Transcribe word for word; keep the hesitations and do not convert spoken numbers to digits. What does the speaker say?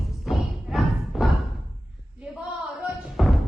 Стій, раз, два. Ліворуч.